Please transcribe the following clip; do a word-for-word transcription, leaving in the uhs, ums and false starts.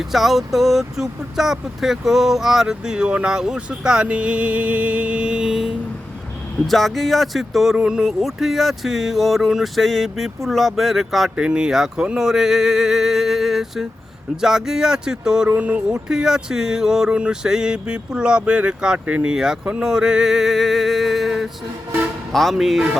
চাও তো চুপচাপ থেকো, আর দিও না উস্কানি। জাগিয়াছি তরুণ, উঠিয়াছি অরুণ, সেই বিপ্লবের কাটেনি এখনো রেশ। জাগিয়াছি তরুণ, উঠিয়াছি অরুণ, সেই বিপ্লবের কাটেনি এখনো রেশ। আমি।